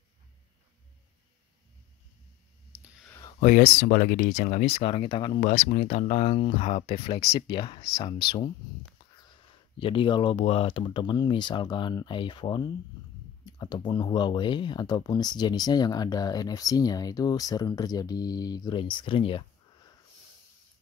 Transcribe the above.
Oh yes, jumpa lagi di channel kami. Sekarang kita akan membahas mengenai tentang HP flagship ya, Samsung. Jadi kalau buat teman-teman misalkan iPhone ataupun Huawei ataupun sejenisnya yang ada NFC-nya, itu sering terjadi green screen ya.